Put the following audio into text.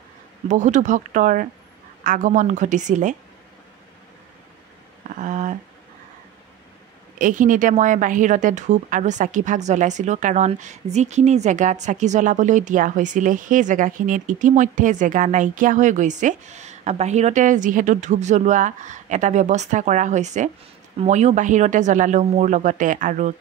বহুতো ভক্তৰ আগমন ঘটিছিলে। এইখিনিতে মই বাহিৰতে ধূপ আৰু চাকি ভাগ জ্বলাইছিলোঁ, কাৰণ যিখিনি জেগাত চাকি জ্বলাবলৈ দিয়া হৈছিলে সেই জেগাখিনিত ইতিমধ্যে জেগা নাইকিয়া হৈ গৈছে। বাহিৰতে যিহেতু ধূপ জ্বলোৱা এটা ব্যৱস্থা কৰা হৈছে, ময়ো বাহিৰতে জ্বলালোঁ মোৰ লগতে আৰু।